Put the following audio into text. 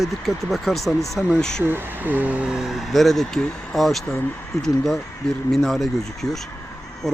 Dikkatli bakarsanız hemen şu deredeki ağaçların ucunda bir minare gözüküyor.